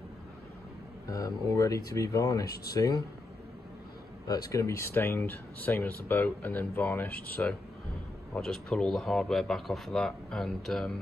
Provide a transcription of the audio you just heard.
All ready to be varnished soon. It's going to be stained, same as the boat, and then varnished, so I'll just pull all the hardware back off of that and